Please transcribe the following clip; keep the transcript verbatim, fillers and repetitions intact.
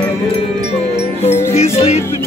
He's sleeping.